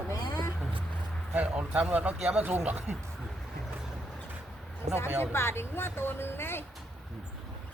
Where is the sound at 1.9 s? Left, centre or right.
Right.